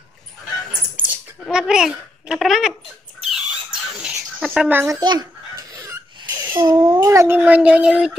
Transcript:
Lapar ya? Lapar banget. Lapar banget ya. Lagi manjanya lucu.